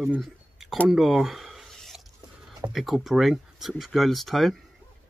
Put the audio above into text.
Condor Echo Parang, ziemlich geiles Teil.